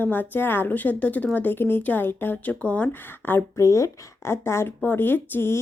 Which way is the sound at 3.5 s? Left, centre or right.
Left.